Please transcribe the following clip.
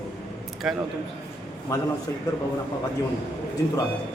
काय नाव तुमचं? माझं नाव शंकर भवनाप्पा वाद्यवंत, जिंतूर.